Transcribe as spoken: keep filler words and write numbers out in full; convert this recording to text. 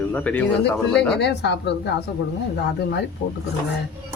இருந்தால் பெரியவங்க இது வந்து சாப்பிட்ற பிள்ளைங்க தான் சாப்பிட்றதுக்கு ஆசைப்படுங்க. இது அது மாதிரி போட்டுக்கிறோங்க.